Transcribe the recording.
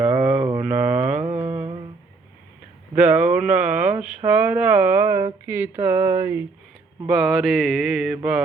দাও না, দাও না সারা কি তাই বারে।